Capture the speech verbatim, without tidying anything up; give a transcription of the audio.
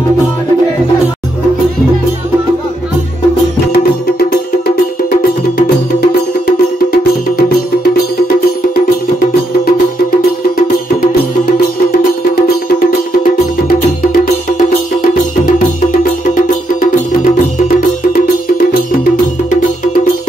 (no speech)